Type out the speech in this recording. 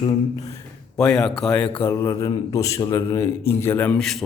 Bayağı KHK'ların dosyalarını incelenmiş.